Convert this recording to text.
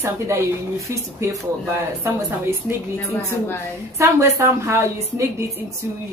Something that you refuse to pay for, but somewhere, somewhere you sneaked it into, somewhere, somehow you sneaked it into.